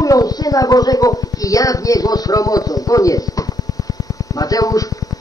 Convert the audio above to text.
Syna Bożego i jawnie go sromocą. Koniec. Mateusz.